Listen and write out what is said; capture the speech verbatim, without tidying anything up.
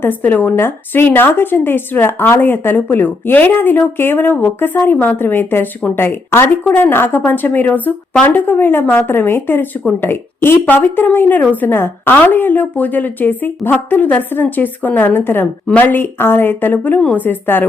అంతస్తులో ఉన్న శ్రీ నాగచందేశ్వర ఆలయ తలుపులు ఏడాదిలో కేవలం ఒక్కసారి మాత్రమే తెరుచుకుంటాయి. అది కూడా నాగపంచమి రోజు పండుగ వేళ మాత్రమే తెరుచుకుంటాయి. ఈ పవిత్రమైన రోజున ఆలయంలో పూజలు చేసి భక్తులు దర్శనం చేసుకున్న అనంతరం మళ్లీ ఆలయ తలుపులు మూసేస్తారు.